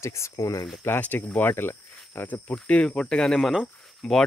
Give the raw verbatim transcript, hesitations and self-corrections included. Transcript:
Plastic spoon అండి, plastic bottle. అయితే పుట్టి పుట్టగానే మనం బాటిల్.